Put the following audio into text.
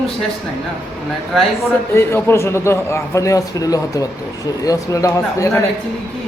শেষ নাই না, মানে ট্রাই করার। এই অপারেশনটা তো হাঁপানি হসপিটালে হতে পারতো, এই হসপিটালটা এখানে অ্যাকচুয়ালি কি।